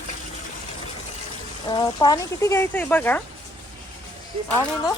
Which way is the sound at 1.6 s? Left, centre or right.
Centre.